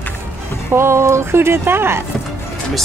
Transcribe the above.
Well, who did that?